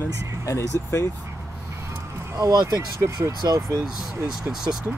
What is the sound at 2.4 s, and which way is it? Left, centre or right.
Speech, right.